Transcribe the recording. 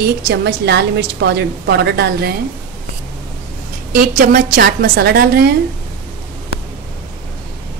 1 चम्मच लाल मिर्च पाउडर डाल रहे हैं। 1 चम्मच चाट मसाला डाल रहे हैं।